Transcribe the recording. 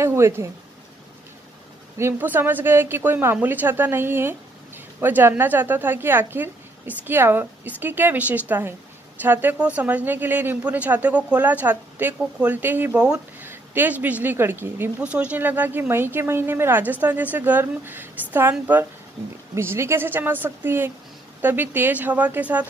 हुए थे। रिम्पू समझ गया कि कोई मामूली छाता नहीं है। वह जानना चाहता था कि आखिर इसकी क्या विशेषता है। छाते को समझने के लिए रिम्पू ने छाते को खोला। छाते को खोलते ही बहुत तेज बिजली कड़की। रिम्पू सोचने लगा कि मई के महीने में राजस्थान जैसे गर्म स्थान पर बिजली कैसे चमक सकती है। तभी तेज हवा के साथ।